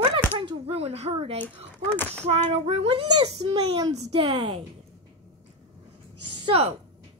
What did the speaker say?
We're not trying to ruin her day. We're trying to ruin this man's day. So,